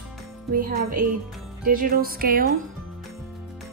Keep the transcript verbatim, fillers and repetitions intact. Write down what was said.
We have a digital scale.